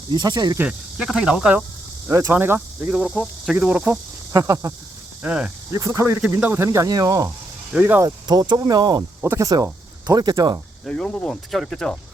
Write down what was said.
이 샤시가 이렇게 깨끗하게 나올까요? 예, 저 안에가 여기도 그렇고 저기도 그렇고. 예, 이 구두칼로 이렇게 민다고 되는 게 아니에요. 여기가 더 좁으면 어떻겠어요? 더 어렵겠죠? 예, 이런 부분 특히 어렵겠죠?